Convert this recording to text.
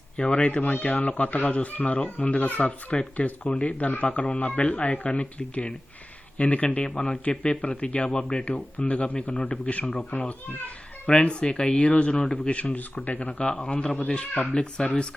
ఎవరైతే మన ఛానల్ కొత్తగా చూస్తున్నారో ముందుగా సబ్స్క్రైబ్ చేసుకోండి. దాని పక్కన ఉన్న బెల్ ఐకాన్ని క్లిక్ చేయండి. ఎందుకంటే మనం చెప్పే ప్రతి జాబ్ అప్డేటు ముందుగా మీకు నోటిఫికేషన్ రూపంలో వస్తుంది. ఫ్రెండ్స్, ఇక ఈరోజు నోటిఫికేషన్ చూసుకుంటే కనుక ఆంధ్రప్రదేశ్ పబ్లిక్ సర్వీస్.